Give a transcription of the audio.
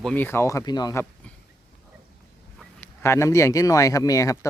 บ่มีเขาครับพี่น้องครับ ขาดน้ำเลี้ยงจังหน่อยครับแม่ครับ